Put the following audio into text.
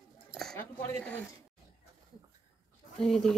এইদিকে।